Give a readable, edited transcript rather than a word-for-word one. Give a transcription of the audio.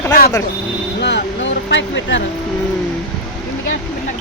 Colour ಅದ ರೀ. 100 ರೂಪಾಯಿ ಮೀಟರ್. ನಿಮ್ಗೆ ಎಷ್ಟು ಮೀಟರ್?